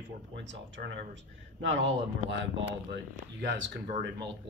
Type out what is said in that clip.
Points off turnovers. Not all of them were live ball, but you guys converted multiple.